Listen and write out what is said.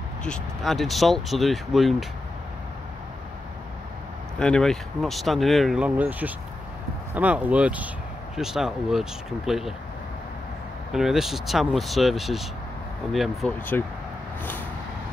Just added salt to the wound. Anyway, I'm not standing here any longer, it's just, I'm out of words. Just out of words completely. Anyway, this is Tamworth Services on the M42.